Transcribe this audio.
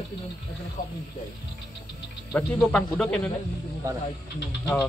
Berarti bo pang kuda kéné né? Oh,